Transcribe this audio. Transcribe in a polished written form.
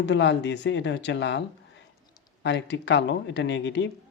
লাল দিয়েছে, এটা হচ্ছে লাল, আর একটি কালো, এটা নেগেটিভ।